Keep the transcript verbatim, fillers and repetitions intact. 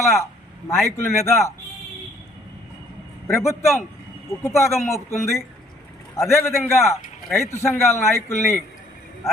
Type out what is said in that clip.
నాయకుల మీద ప్రభుత్వం ఉక్కుపాదం మోపుతుంది. అదేవిధంగా రైతు సంఘాల నాయకుల్ని.